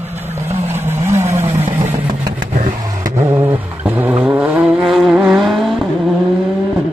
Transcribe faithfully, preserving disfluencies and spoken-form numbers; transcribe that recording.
(no speech)